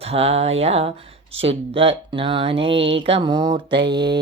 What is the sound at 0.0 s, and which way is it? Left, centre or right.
Mantra, right.